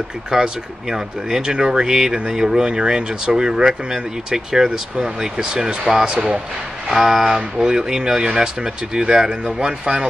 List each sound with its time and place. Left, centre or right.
0.3 s speech: centre
7.3 s speech: centre